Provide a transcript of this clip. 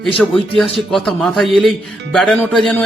এইসব ঐতিহাসিক কথা মাথায় এলেই বেড়ানোটা যেন।